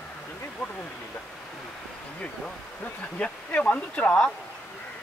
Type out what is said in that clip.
எங்கேயும் போட்டு போக முடியல. ஐயோ, ஏ வந்துருச்சுடா.